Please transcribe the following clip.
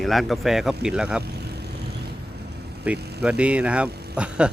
ร้านกาแฟเขาปิดแล้วครับ ปิดวันนี้นะครับ